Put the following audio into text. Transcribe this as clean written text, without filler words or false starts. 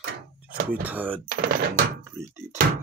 It's quite hard to read it.